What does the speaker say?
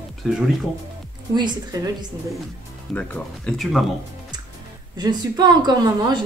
C'est joli, Caen? Oui, c'est très joli, c'est une belle ville. D'accord. Es-tu maman? Je ne suis pas encore maman, je